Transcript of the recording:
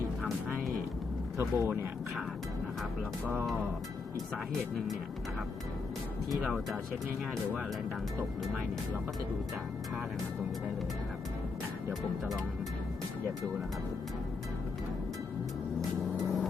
ทำให้เทอร์โบเนี่ยขาดนะครับ แล้วก็อีกสาเหตุหนึ่งเนี่ยนะครับ ที่เราจะเช็คง่ายๆเลยว่าแรงดันตกหรือไม่เนี่ยเราก็จะดูจากค่าแรงดันตรงนี้ได้เลยนะครับ เดี๋ยวผมจะลองเหยียบดูนะครับ